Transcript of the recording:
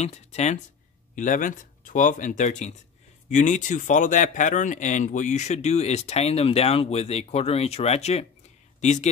10th, 11th, 12th, and 13th. You need to follow that pattern, and what you should do is tighten them down with a 1/4 inch ratchet. These get